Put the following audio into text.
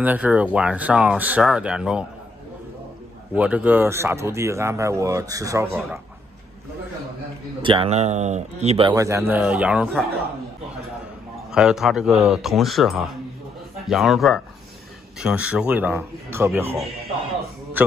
现在是晚上12点钟，我这个傻徒弟安排我吃烧烤了，点了100块钱的羊肉串，还有他这个同事哈，羊肉串挺实惠的啊，特别好。正。